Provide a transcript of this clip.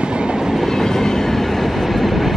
(no speech)